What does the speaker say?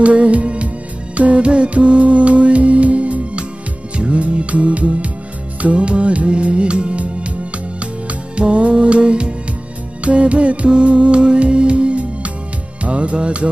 More pebe tui juni pugo somare, more pebe tui agajo.